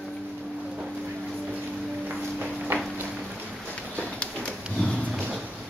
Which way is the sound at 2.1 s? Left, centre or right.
Right.